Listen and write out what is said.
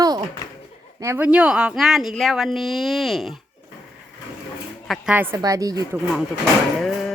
แม่บุญโยออกงานอีกแล้ววันนี้ ทักทายสบายดีอยู่ทุกหม่องทุกบ่อนเด้